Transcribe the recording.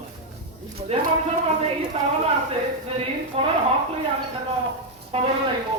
যে মানুষের মাঝে এই ধারণা আছে যে ঋণ করার হক লই আমি কেন খবর যাইব।